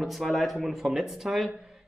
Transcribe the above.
Zwei Leitungen vom Netzteil.